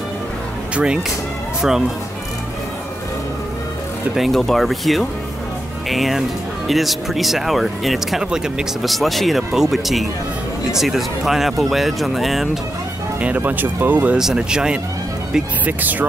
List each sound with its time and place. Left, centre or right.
0.7 s speech: centre
4.1 s speech: centre
8.9 s speech: centre
13.2 s speech: centre
14.1 s speech: centre
15.6 s speech: right